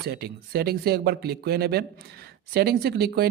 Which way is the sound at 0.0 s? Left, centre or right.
Right.